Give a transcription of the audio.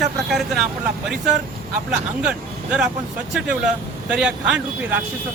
अशा प्रकारे जर आपला परिसर, आपलं अंगण जर आपण स्वच्छ ठेवलं तर या घाणरूपी राक्षस.